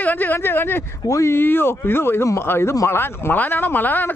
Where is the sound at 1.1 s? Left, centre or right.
Left.